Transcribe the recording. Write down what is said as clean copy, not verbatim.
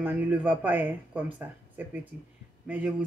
Ne le voit pas, hein, comme ça, c'est petit. Mais je vous